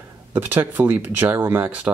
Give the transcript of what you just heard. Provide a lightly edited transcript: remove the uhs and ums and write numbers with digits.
The Patek Philippe Gyromax